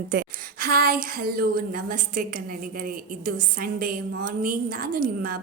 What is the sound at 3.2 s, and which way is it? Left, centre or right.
A woman's voice, right.